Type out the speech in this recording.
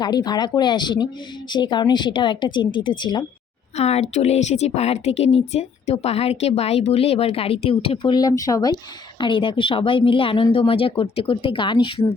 গাড়ি ভাড়া করে আসিনি, সেই কারণে সেটাও একটা চিন্তিত ছিলাম। আর চলে এসেছি পাহাড় থেকে নিচে। তো পাহাড়কে বাই বলে এবার গাড়িতে উঠে পড়লাম সবাই। আর এই দেখো সবাই মিলে আনন্দ মজা করতে করতে গান শুনতে।